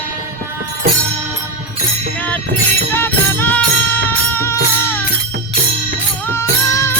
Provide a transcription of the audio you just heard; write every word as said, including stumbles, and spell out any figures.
पुण्याची गणना.